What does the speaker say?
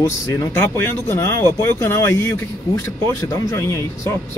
Você não tá apoiando o canal, apoia o canal aí, o que que custa? Poxa, dá um joinha aí, só